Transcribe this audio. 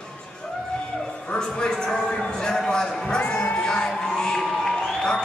First place trophy presented by the president of the IFBB, Dr.